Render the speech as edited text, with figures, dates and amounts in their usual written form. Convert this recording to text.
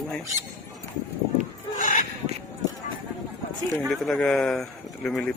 Ito, hindi talaga lumilipad.